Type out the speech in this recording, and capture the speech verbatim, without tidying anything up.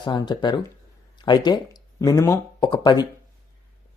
అని చెప్పారు. అయితే మినిమం ఒక పది.